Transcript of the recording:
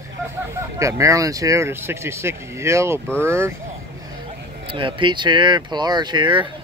Got Marilyn's here with a 66 yellow bird. Pete's here, Pilar's here.